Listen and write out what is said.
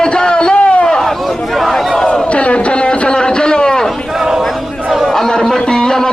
চলো চলো চলো চলো চলো, আমার মাটি আমার।